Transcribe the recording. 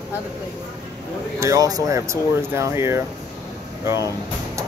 Other place. They also have tours down here.